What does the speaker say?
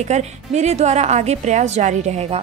लेकर मेरे द्वारा आगे प्रयास जारी रहेगा।